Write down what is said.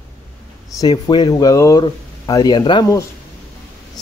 Se fue el jugador Adrián Ramos.